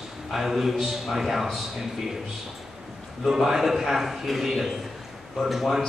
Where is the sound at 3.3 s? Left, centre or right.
Centre.